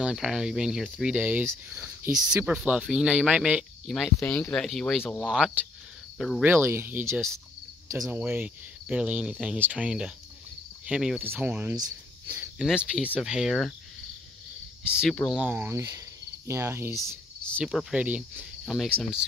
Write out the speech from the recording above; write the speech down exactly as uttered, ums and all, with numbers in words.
Only probably been here three days. He's super fluffy. You know, you might make you might think that he weighs a lot, but really he just doesn't weigh barely anything. He's trying to hit me with his horns. And this piece of hair is super long. Yeah, he's super pretty. I'll make some.